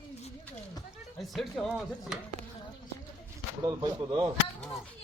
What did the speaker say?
ಬಿಡಲ್ಲ ಪೈಪ್ ಅದು.